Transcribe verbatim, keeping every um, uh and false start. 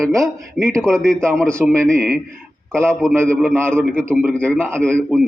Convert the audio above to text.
విధంగా నీటి కొలది తామర సుమ్మని కళాపూర్ణంలో నారదునికి తుంబురికి జరిగిన అది ఉంది.